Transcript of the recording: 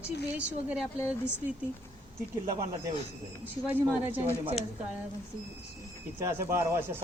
ची वेश वगैरे आपल्याला दिसली ती. ती किल्ला बांधला त्यावेळेस आहे. शिवाजी हो, शिवाजी महाराजांच्या महाराजांच्या. काळामधली वेश. इथं असं 1200.